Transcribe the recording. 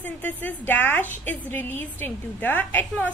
Synthesis dash is released into the atmosphere.